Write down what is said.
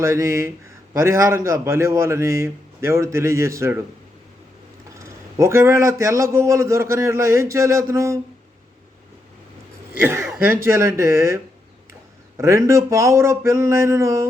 అని పరిహారంగా బలివ్వాలని దేవుడు తెలియజేశాడు. ఒకవేళ తెల్ల గువ్వలు దొరకని యెడల ఏం చేయాలి అతను? ఏం చేయాలంటే 2 పావుర పిల్లలైనను.